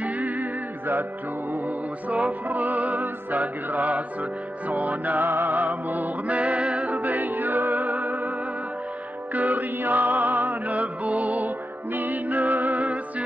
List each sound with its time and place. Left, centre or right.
0.0 s music: right
2.0 s music: right
9.3 s music: right